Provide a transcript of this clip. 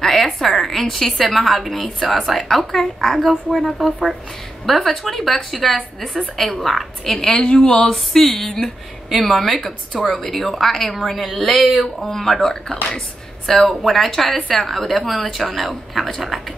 I asked her and she said mahogany. So I was like, okay, I'll go for it, I'll go for it. But for 20 bucks, you guys, this is a lot. And as you all seen in my makeup tutorial video, I am running low on my dark colors. So when I try this out, I will definitely let y'all know how much I like it.